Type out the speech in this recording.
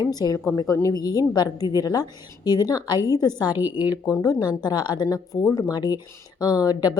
Times ಹೇಳ್ಕೊಬೇಕು. ನೀವು ಏನು ಬರೆದಿದ್ದೀರಲ್ಲ, ಇದನ್ನು 5 ಸಾರಿ ಹೇಳ್ಕೊಂಡು ನಂತರ ಅದನ್ನು ಫೋಲ್ಡ್ ಮಾಡಿ ಡಬಲ್.